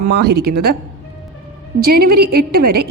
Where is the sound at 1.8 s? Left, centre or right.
Right.